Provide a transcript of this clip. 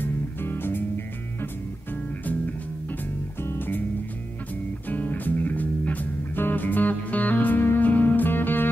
(no speech)